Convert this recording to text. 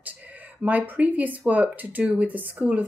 My previous work to do with the School of